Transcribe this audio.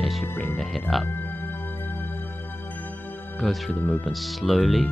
As you bring the head up. Go through the movement slowly.